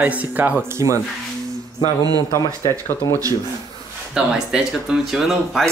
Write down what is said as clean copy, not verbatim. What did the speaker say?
Esse carro aqui, mano. Nós vamos montar uma estética automotiva. Então, a estética automotiva não faz.